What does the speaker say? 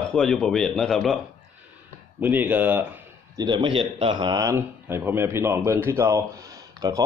ครัวอยู่ประเวศนะครับเนาะ มื้อนี้ก็สิได้มาเฮ็ดอาหารให้พ่อแม่พี่น้องเบิ่งคือเก่า ก็ขอ